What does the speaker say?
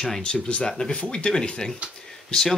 Chain, simple as that. Now before we do anything, you see on